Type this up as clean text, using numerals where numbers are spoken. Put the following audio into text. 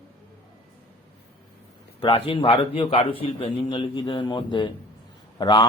প্রাচীন ভারতীয় কারুশিল্পে নিম্নলিখিতদের মধ্যে রাম।